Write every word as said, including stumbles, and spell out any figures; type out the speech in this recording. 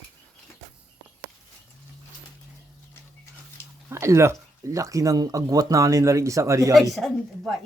Ala, laki ng agwat nanin na rin isang ariyay. Isang ba,